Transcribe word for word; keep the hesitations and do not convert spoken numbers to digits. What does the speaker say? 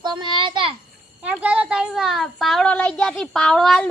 તમે આયા હતા એમ કહેતો તમે પાવડો લઈ ગયા તી, પાવડો હાલ.